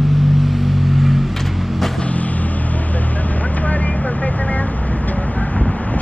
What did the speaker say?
120, bonne fin de semaine.